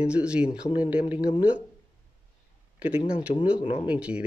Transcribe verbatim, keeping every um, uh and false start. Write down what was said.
Nên giữ gìn, không nên đem đi ngâm nước. Cái tính năng chống nước của nó mình chỉ.